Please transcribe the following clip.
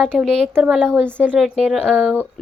ठेवली? एकतर मला होलसेल रेटने.